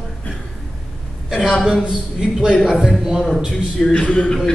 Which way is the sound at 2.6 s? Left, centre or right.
Centre.